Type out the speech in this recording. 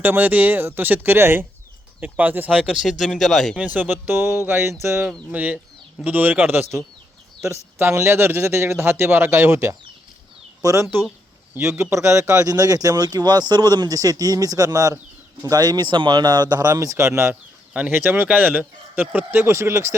त्यामध्ये तो शेतकरी आहे, एक 5 ते 6 एकर शेत जमीन त्याला आहे. जमीनसोबत तो गायींचं म्हणजे दूध वगैरे काढत असतो. तर चांगल्या दर्जाच्या त्याच्याकडे 10 ते 12 गाय होत्या, परंतु योग्य प्रकारे काळजी न घेतल्यामुळे किंवा सर्व म्हणजे शेतीही मीच करणार, गायी मीच सांभाळणार, धारा मीच काढणार आणि ह्याच्यामुळे काय झालं तर प्रत्येक गोष्टीकडे लक्ष.